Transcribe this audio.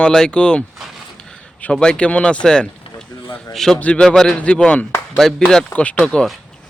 আলাইকুম, সবাই কেমন আছেন? সবজি ব্যাপারীর জীবন ভাই বিরাট কষ্টকর।